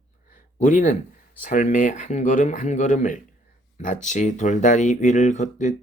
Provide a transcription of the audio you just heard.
우리는 삶의 한 걸음 한 걸음을 마치 돌다리 위를 걷듯.